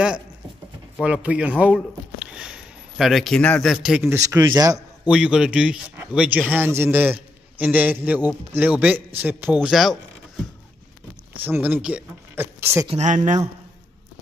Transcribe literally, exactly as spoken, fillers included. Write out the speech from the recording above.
That while I put you on hold. Right, okay, now they've taken the screws out. All you gotta do is wedge your hands in the in there little little bit so it pulls out. So I'm gonna get a second hand now.